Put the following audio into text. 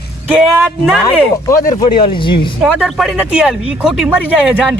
કે આજ ના રે. ઓદર પડી વાલી જીવી છે. ઓર્ડર પડી નથી હાલવી, ઈ ખોટી મરી જાય જાન.